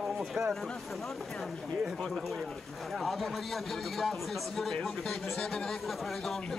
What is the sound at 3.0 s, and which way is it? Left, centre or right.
Speech, centre.